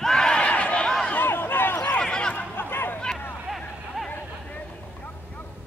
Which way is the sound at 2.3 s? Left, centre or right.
Left.